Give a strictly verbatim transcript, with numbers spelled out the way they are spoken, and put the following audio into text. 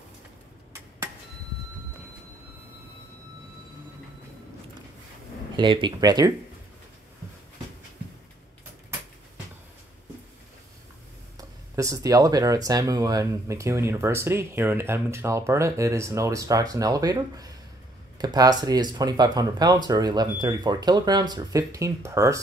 Hello, big brother. This is the elevator at Samuel and MacEwan University here in Edmonton, Alberta. It is an Otis Traction elevator. Capacity is twenty-five hundred pounds or eleven thirty-four kilograms or fifteen persons.